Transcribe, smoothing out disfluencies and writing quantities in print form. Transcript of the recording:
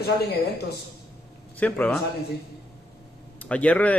Salen eventos. Siempre, ¿va? Salen, sí. Ayer.